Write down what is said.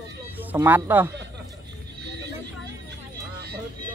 សម្មាត់ដល់។